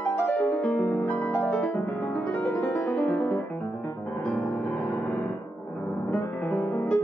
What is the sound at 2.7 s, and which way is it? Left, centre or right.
Music, centre.